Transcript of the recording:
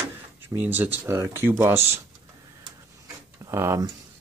which means it's a Qbus.